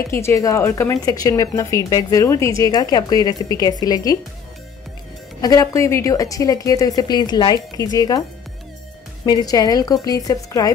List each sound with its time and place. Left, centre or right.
0.1 s speech: centre
5.4 s speech: centre
9.2 s speech: centre